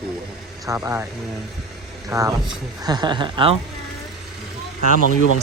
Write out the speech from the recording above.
ครับอ้าย ครับ เอ้า หาหมองอยู่หมอง